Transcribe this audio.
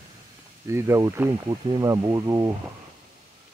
I da u tim kutijama budu.